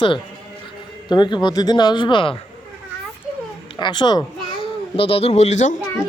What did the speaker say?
তুমি কি প্রতিদিন আসবা? আসো। দাদুর বলি যাও।